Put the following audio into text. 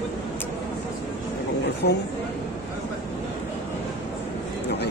এবং এরকম।